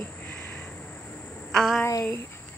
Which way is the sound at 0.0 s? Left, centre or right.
Left.